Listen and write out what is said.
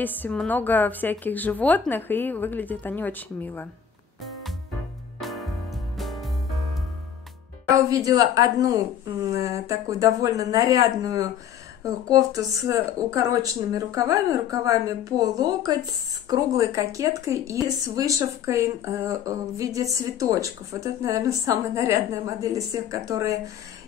Здесь много всяких животных, и выглядят они очень мило. Я увидела одну такую довольно нарядную кофту с укороченными рукавами, рукавами по локоть, с круглой кокеткой и с вышивкой в виде цветочков. Вот это, наверное, самая нарядная модель из всех, которые